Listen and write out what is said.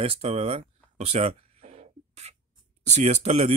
Esta, ¿verdad? O sea, si esta le